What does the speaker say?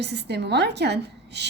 Sistemi varken.